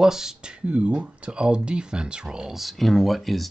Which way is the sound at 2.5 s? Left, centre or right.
Centre.